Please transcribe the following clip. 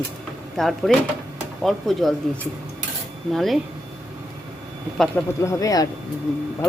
তারপরে অল্প জল দিয়েছি, নালে পাতলা পাতলা হবে আর ভালো।